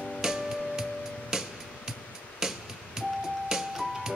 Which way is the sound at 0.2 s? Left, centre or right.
Centre.